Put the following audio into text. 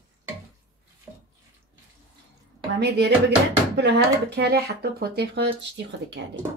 Em ê dêrê bigirin bila herê bikelê heta potê xwe tiştî xwe dikelê.